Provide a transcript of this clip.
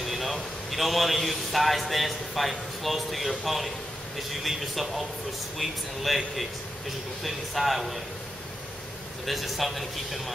You know, you don't want to use a side stance to fight close to your opponent because you leave yourself open for sweeps and leg kicks because you're completely sideways. So this is something to keep in mind.